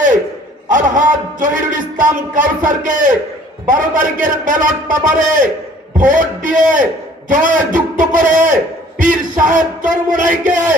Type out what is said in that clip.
আলহাজ জহিরুল ইসলাম কাউসারকে 12 তারিখের ব্যালট পেপারে ভোট দিয়ে জয়যুক্ত করে পীর সাহেব চরমোনাইকে।